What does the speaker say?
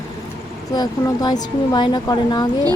তো এখনও তো আইসক্রিমে বায়না করে না আগে।